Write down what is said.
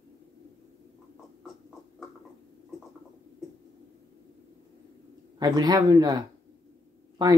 I've been having to find